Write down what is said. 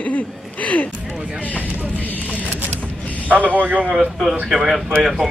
Alla våra gångar i vestibulen ska vara helt fria från.